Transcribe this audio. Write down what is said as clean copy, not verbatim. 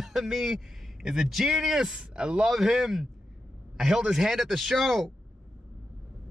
Bellamy is a genius. I love him. I held his hand at the show.